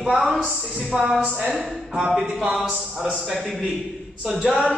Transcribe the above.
Pounds, 60 pounds, and 50 pounds respectively. So John